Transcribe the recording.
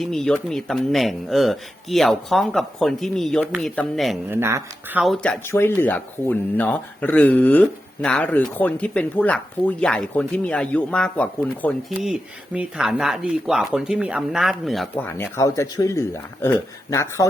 ที่มียศมีตำแหน่งเกี่ยวข้องกับคนที่มียศมีตำแหน่งนะเขาจะช่วยเหลือคุณเนาะหรือคนที่เป็นผู้หลักผู้ใหญ่คนที่มีอายุมากกว่าคุณคนที่มีฐานะดีกว่าคนที่มีอำนาจเหนือกว่าเนี่ยเขาจะช่วยเหลือนะเขา